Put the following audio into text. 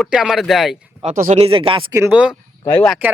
আমার দেয়, অথচ নিজে গাছ কিনবো কয়।